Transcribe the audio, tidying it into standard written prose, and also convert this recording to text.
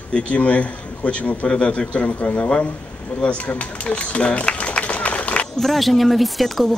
Які ми хочемо передати, Вікторія Миколаївна, вам, будь ласка. Да. Враженнями від святкового